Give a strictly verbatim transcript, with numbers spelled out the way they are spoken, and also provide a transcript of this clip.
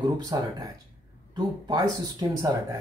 Groups are attached, two pi systems are attached.